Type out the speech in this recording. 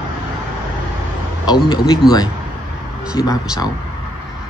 Ống ống X10 chia 3,6.